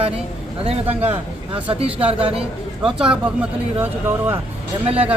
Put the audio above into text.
కానీ అదేవిధంగా సతీష్ గారు కానీ ప్రోత్సాహ బహుమతులు ఈరోజు గౌరవ ఎమ్మెల్యే గారు.